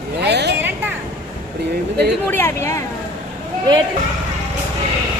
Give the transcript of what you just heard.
3:50.